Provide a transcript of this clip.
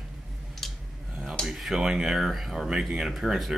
I'll be showing there, or making an appearance there.